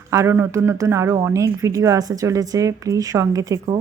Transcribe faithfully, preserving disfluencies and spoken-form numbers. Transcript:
আরও নতুন নতুন আরও অনেক ভিডিও আসতে চলেছে, প্লিজ সঙ্গে থেকো।